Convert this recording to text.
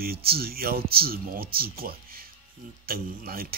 智妖、智魔、智怪等来。